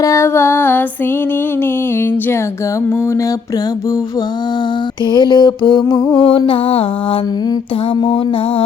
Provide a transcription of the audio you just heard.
వాసిని నే జగమున ప్రభువా. తెలుపుము నా అంతమున.